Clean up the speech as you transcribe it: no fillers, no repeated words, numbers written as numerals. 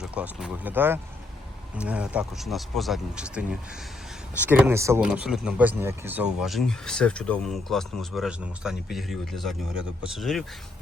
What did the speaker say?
Класно виглядає. Також у нас по задній частині шкіряний салон абсолютно без ніяких зауважень. Все в чудовому, класному збереженому стані, підігріву для заднього ряду пасажирів.